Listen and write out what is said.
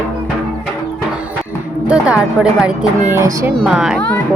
তো তারপরে বাড়িতে নিয়ে এসে মা এখন।